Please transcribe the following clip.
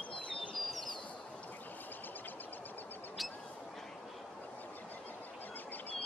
(no speech)